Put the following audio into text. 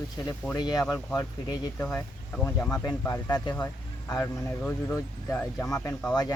ছেলে পড়ে যায়, আবার ঘর ফিরে যেতে হয় এবং জামা প্যান্ট পাল্টাতে হয়। আর মানে রোজ রোজ জামা প্যান্ট পাওয়া যায়।